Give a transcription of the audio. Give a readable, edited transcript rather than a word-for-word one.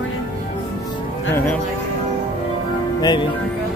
Maybe.